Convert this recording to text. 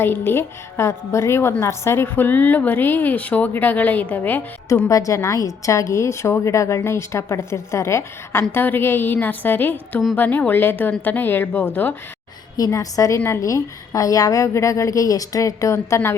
ಇಲ್ಲಿ ಬರೀ ಒಂದು ನರ್ಸರಿ ಫುಲ್ ಬರೀ ಶೋ ಗಿಡಗಳೇ ಇದ್ದಾವೆ. ತುಂಬ ಜನ ಹೆಚ್ಚಾಗಿ ಶೋ ಗಿಡಗಳನ್ನ ಇಷ್ಟಪಡ್ತಿರ್ತಾರೆ. ಅಂಥವ್ರಿಗೆ ಈ ನರ್ಸರಿ ತುಂಬಾ ಒಳ್ಳೆಯದು ಅಂತಲೇ ಹೇಳ್ಬೋದು. ಈ ನರ್ಸರಿನಲ್ಲಿ ಯಾವ್ಯಾವ ಗಿಡಗಳಿಗೆ ಎಷ್ಟು ರೇಟು ಅಂತ ನಾವು.